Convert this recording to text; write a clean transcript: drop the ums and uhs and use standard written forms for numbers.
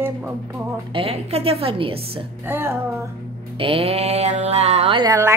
É, e cadê a Vanessa? Ela. Ela, olha lá.